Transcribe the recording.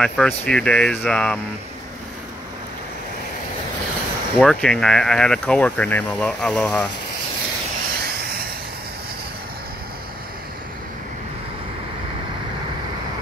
My first few days working, I had a coworker named Aloha.